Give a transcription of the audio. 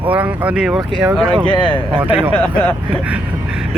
Orang ni orang KL. Orang KL. Oh, tengok.